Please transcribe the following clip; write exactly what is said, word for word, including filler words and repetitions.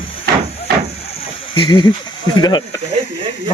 ধর।